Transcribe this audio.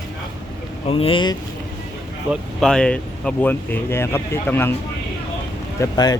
ตรงนี้ รถไฟขบวนสีแดงครับที่กำลัง จะไป